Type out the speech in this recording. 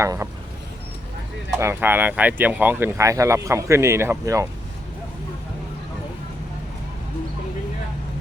งครับ ร้านค้าร้านขายเตรียมของขึ้นขายสำหรับค่ำคืนนี้นะครับพี่น้อง